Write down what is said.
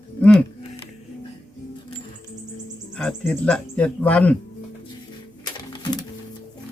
อาทิตย์ละ 7 วัน